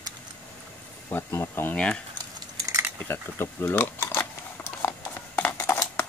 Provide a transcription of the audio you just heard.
Buat motongnya kita tutup dulu.